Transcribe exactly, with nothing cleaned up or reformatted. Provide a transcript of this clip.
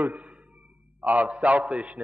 Roots of selfishness.